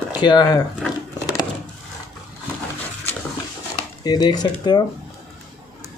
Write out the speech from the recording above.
क्या है। ये देख सकते हो आप।